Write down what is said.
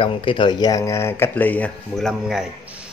Trong cái thời gian cách ly 15 ngày.